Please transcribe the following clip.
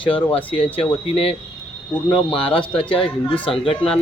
शहरवासियांच्या वतीने पूर्ण महाराष्ट्राच्या हिंदू संघटनांना.